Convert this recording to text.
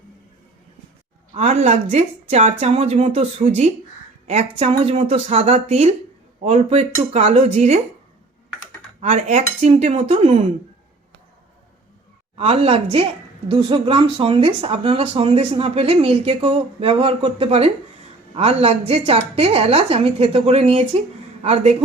আর লাগছে 4 চামচ মতো সুজি, 1 চামচ মতো সাদা তিল, অল্প একটু কালো জিরে আর 1 চিমটে মতো নুন। আর লাগছে 200 গ্রাম সন্দেশ। আপনারা সন্দেশ না পেলে মিল্ক কেকও ব্যবহার করতে পারেন। আর লাগছে 4টে এলাচ, আমি থেতো করে নিয়েছি। আর দেখুন।